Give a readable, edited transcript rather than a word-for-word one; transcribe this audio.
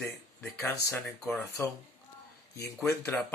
Descansa en el corazón y encuentra.